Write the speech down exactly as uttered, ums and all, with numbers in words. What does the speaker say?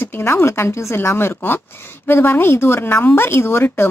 வச்சுக்கிட்டிங்கன்னா உங்களுக்கு கன்ஃபியூஸ் இல்லாமல் இருக்கும். இப்போ இது பாருங்கள், இது ஒரு நம்பர், இது ஒரு டேர்ம்.